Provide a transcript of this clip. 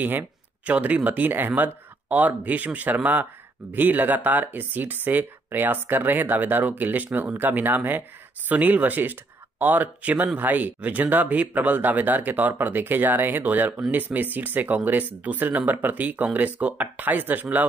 हैं। चौधरी मतीन अहमद और भीष्म शर्मा भी लगातार इस सीट से प्रयास कर रहे हैं। दावेदारों की लिस्ट में उनका भी नाम है। सुनील वशिष्ठ और चिमन भाई विजुंदा भी प्रबल दावेदार के तौर पर देखे जा रहे हैं। 2019 में इस सीट से कांग्रेस दूसरे नंबर पर थी। कांग्रेस को 28.